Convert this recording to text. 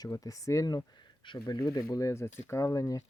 Сильно, щоб люди були зацікавлені.